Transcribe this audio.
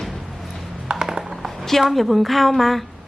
พี่อ้อมอย่าเพิ่งเข้ามา